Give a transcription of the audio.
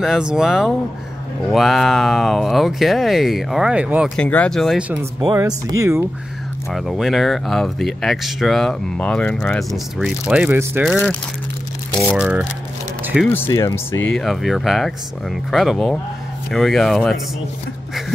As well. Wow. Okay. All right. Well, congratulations, Boris. You are the winner of the extra Modern Horizons 3 Play Booster for 2 CMC of your packs. Incredible. Here we go. Let's.